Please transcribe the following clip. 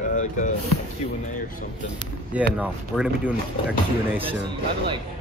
Like a Q&A or something. Yeah, no, we're gonna be doing a Q&A soon.